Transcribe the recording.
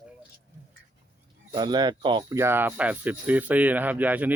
ตอนแรกกรอกยา 80 ซีซีนะครับ ยาชนิด